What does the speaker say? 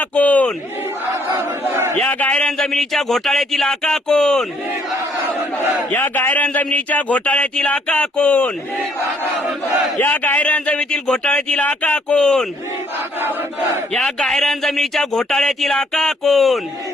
कोण? या गायरान जमिनीच्या घोटाळ्यातील आका कोण? या गायरान जमिनीच्या घोटाळ्यातील आका कोण? या गायरान जमिनीतील घोटाळ्यातील आका कोण? या गायरान जमिनीच्या घोटाळ्यातील आका कोण?